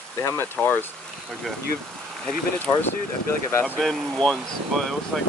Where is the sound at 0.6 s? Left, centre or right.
Left.